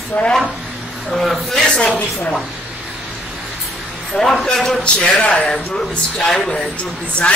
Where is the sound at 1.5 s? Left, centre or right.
Centre.